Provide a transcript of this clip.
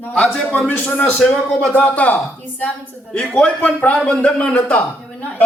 આજે પરમેશ્વરના સેવકો બધા હતા, These servants of the Lord, એ કોઈ પણ પ્રાણ બંધનમાં નતા. They were not.